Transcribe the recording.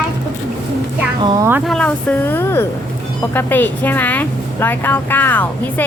อ๋อ ถ้าเราซื้อปกติใช่ไหม199พิเศ